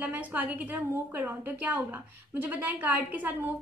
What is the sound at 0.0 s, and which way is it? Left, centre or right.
A woman's voice, centre.